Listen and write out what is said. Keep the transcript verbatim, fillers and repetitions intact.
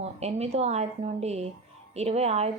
ఎనిమిదో ఆయత్ నుండి ఇరవై ఆయత్.